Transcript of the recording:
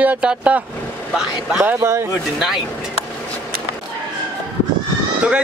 Tata bye bye bye, good night. तो guys.